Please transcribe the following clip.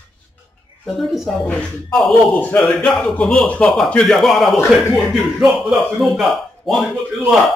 Até que sábado assim. Alô, você ligado conosco, a partir de agora você curte o Jogo da Sinuca, onde continua.